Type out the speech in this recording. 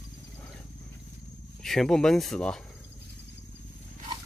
全部闷死了。